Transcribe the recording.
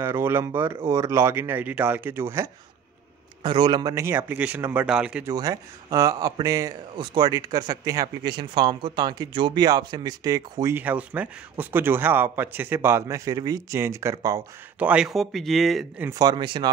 Roll number और login ID डाल के जो है, रोल नंबर नहीं एप्लीकेशन नंबर डाल के जो है अपने उसको एडिट कर सकते हैं एप्लीकेशन फॉर्म को, ताकि जो भी आपसे मिस्टेक हुई है उसमें उसको जो है आप अच्छे से बाद में फिर भी चेंज कर पाओ। तो I hope ये इन्फॉर्मेशन।